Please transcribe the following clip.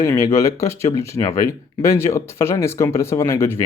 Jego lekkości obliczeniowej będzie odtwarzanie skompresowanego dźwięku.